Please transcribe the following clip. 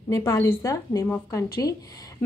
Nepal is the name of country.